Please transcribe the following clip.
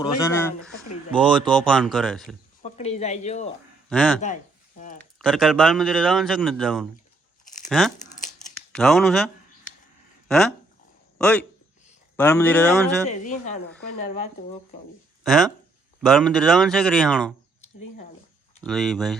છોકરો છે ને પકડી જાય. બહુ તોફાન કરે છે. પકડી જાય જો. હે? જાય, હા. તારે કાલે બાળ મંદિરે જવાનું છે કે નથી જવાનું? હે, જવાનું છે? હે, ઓય, બાળ મંદિરે જવાનું છે? રિહાનો કોઈના વાત ન કરવી. હે, બાળ મંદિરે જવાનું છે કે રિહાણો? રિહાનો. લઈ ભાઈ.